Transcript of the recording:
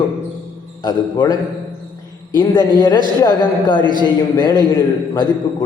அதுபோல இந்த நியரஸ்ட் அகங்காரி செய்யும் வேலைகளில் மதிப்பு.